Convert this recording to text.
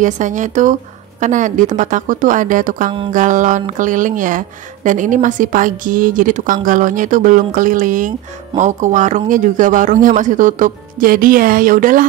Biasanya itu karena di tempat aku tuh ada tukang galon keliling ya, dan ini masih pagi, jadi tukang galonnya itu belum keliling. Mau ke warungnya juga warungnya masih tutup. Jadi ya udahlah.